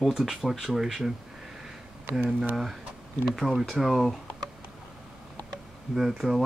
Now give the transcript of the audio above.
Voltage fluctuation, and you can probably tell that the